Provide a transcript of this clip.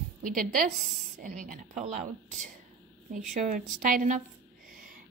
We did this, and we're gonna pull out, make sure it's tight enough.